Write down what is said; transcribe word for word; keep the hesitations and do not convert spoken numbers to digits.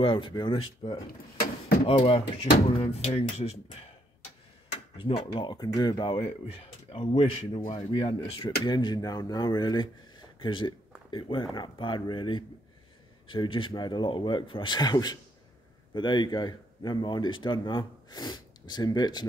Well, to be honest, but oh well, it's just one of them things. There's, there's not a lot I can do about it. I wish, in a way, we hadn't have stripped the engine down now, really, because it, it weren't that bad, really. So we just made a lot of work for ourselves. But there you go. Never mind, it's done now. It's in bits now.